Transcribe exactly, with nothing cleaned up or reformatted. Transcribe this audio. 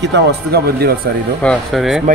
ಕಿತ ಹೊಸದಾಗ ಬಂದಿರೋದು ಸರ್ ಇದು. ಹಾಂ ಸರಿ.